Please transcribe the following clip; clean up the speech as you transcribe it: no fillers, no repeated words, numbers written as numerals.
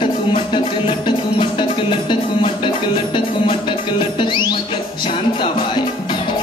मटक लटक मटक लटक मटक लटक मटक लटक मटक शांताबाई.